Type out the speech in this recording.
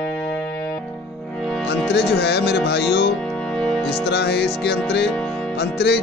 अंतरे जो है मेरे भाइयों इस तरह है इसके अंतरे। अंतरे।